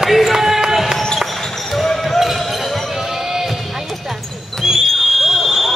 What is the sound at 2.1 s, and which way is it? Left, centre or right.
Basketball bounce, centre.